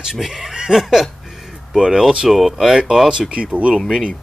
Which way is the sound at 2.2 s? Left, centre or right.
Centre.